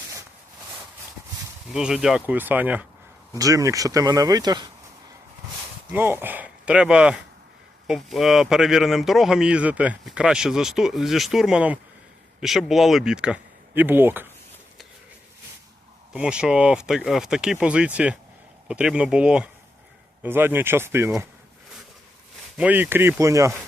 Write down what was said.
Дуже дякую, Саня Джимнік, що ти мене витяг. Ну, треба по перевіреним дорогам їздити, краще зі штурманом, і щоб була лебідка і блок. Тому що в такій позиції потрібно було задню частину. Мої кріплення.